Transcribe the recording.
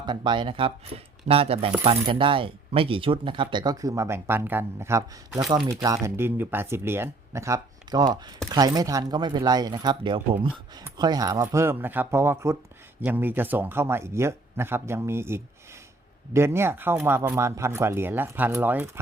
กันไปนะครับ น่าจะแบ่งปันกันได้ไม่กี่ชุดนะครับ แต่ก็คือมาแบ่งปันกันนะครับ แล้วก็มีตราแผ่นดินอยู่ 80 เหรียญนะครับ ก็ใครไม่ทันก็ไม่เป็นไรนะครับ เดี๋ยวผมค่อยหามาเพิ่มนะครับ เพราะว่าครุฑยังมีจะส่งเข้ามาอีกเยอะนะครับ ยังมีอีก เดือนเนี้ยเข้ามาประมาณพันกว่าเหรียญละ1,100